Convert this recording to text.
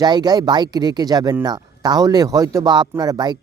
জায়গায় বাইক রেখে যাবেন না, তাহলে হয়তোবা আপনার বাইক।